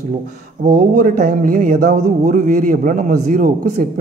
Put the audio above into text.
சொல்லுவோம். அப்போ ஒவ்வொரு டைம்லேயும் ஏதாவது ஒரு வேரியபிளை நம்ம ஜீரோவுக்கு செட்.